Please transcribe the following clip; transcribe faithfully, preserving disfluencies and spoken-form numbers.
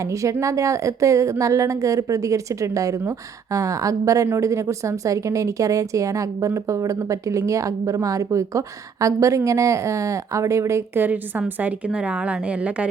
അനീഷേട്ടൻ അതിനകത്ത് നല്ലോണം കയറി പ്രതികരിച്ചിട്ടുണ്ടായിരുന്നു. അക്ബർ എന്നോട് ഇതിനെക്കുറിച്ച് സംസാരിക്കേണ്ട, എനിക്കറിയാം ചെയ്യാൻ, അക്ബറിന് ഇപ്പോൾ ഇവിടെ നിന്ന് പറ്റില്ലെങ്കിൽ അക്ബർ മാറിപ്പോയിക്കോ, അക്ബർ ഇങ്ങനെ അവിടെ ഇവിടെ കയറിയിട്ട് സംസാരിക്കുന്ന ഒരാളാണ്, എല്ലാ കാര്യങ്ങളും.